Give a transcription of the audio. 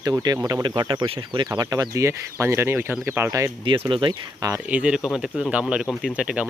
উঠে মোটামুটি ঘরটা পরিষ্কার করে খাবার টাবার দিয়ে পানি টানি ওইখান থেকে পাল্টায় দিয়ে চলে যায়। আর এই যে এরকম দেখতেছেন গামলা, এরকম 3-4টে গামলা।